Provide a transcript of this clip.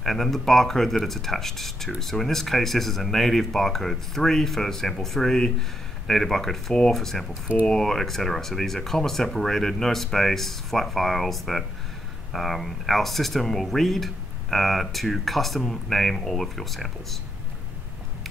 And then the barcode that it's attached to. So in this case, this is a native barcode 3 for sample 3, native barcode 4 for sample 4, etc. So these are comma separated, no space, flat files that our system will read to custom name all of your samples.